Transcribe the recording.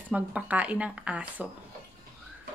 Magpakain ng aso.